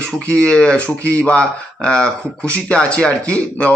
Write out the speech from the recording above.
সুখী সুখী বা খুব খুশিতে আছে আর কি।